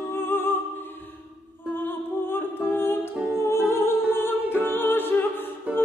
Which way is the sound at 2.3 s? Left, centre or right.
Left.